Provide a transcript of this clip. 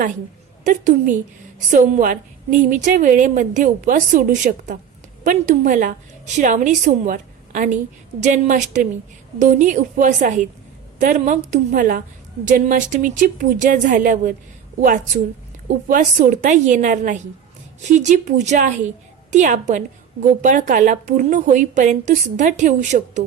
नाही, तर तुम्ही सोमवार नेहमीच्या वेळेमध्ये उपवास सोडू शकता. पण तुम्हाला श्रावणी सोमवार आणि जन्माष्टमी दोन्ही उपवास आहेत, तर मग तुम्हाला जन्माष्टमीची पूजा झाल्यावर वाचून उपवास सोडता येणार नाही. ही जी पूजा आहे ती आपण गोपाळकाला पूर्ण होईपर्यंत सुद्धा ठेवू शकतो.